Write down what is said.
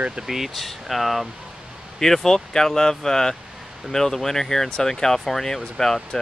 At the beach. Beautiful. Gotta love the middle of the winter here in Southern California. It was about